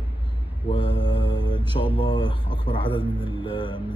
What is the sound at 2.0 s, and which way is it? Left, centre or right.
Speech, centre.